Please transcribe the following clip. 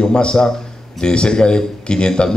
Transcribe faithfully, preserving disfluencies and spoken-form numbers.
Biomasa de cerca de quinientas mil.